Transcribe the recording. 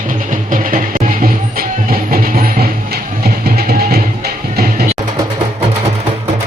(no speech)